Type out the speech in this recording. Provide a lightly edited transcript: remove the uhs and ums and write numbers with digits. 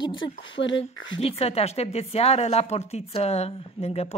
Ghiță cu fără Ghiță, te aștept de seară la portiță, lângă.